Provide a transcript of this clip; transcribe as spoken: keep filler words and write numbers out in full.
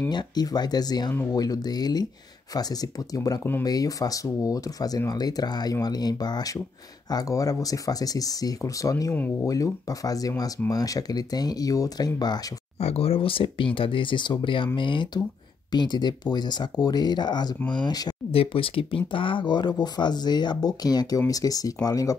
E vai desenhando o olho dele. Faço esse pontinho branco no meio, faço o outro, fazendo uma letra A e uma linha embaixo. Agora você faça esse círculo só em um olho, para fazer umas manchas que ele tem e outra embaixo. Agora você pinta desse sombreamento, pinte depois essa coreira, as manchas. Depois que pintar, agora eu vou fazer a boquinha que eu me esqueci, com a língua.